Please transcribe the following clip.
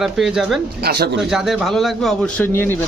পেয়ে যাবেন আশা করি। তো যাদের ভালো লাগবে অবশ্যই নিয়ে নেবেন।